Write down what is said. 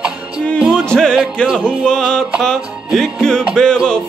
मुझे क्या हुआ था एक बेवफा।